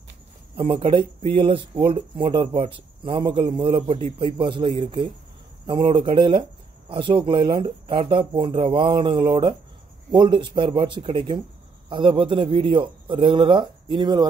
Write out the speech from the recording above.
நம்ம கடை PLS old motor parts, Namakkal Mudalapatti பைபாஸில் இருக்குது. நம்மளோட கடையில் அசோக் லேலண்ட், டாடா போன்ற வாகனங்களோட old spare parts கிடைக்கும். அதை பற்றின வீடியோ ரெகுலராக இனிமேல்.